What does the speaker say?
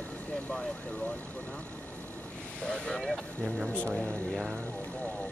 Stand by at the ranch for now. 飲飲水啊，而家。